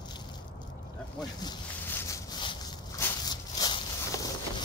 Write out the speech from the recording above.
That way.